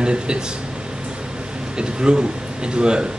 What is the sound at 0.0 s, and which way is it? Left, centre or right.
Speech, right.